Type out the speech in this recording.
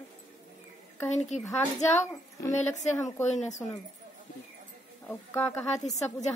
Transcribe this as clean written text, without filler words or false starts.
कहिन कि भाग जाओ हमें लग से, हम कोई न सुनब। और का कहा थी सब।